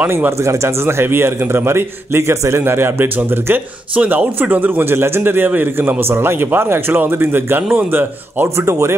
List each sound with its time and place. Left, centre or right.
0.4 s a man's voice: right
3.9 s a man's voice: right
8.5 s speech: right